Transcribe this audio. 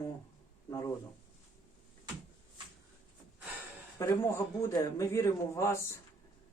Народу. Перемога буде, ми віримо в вас.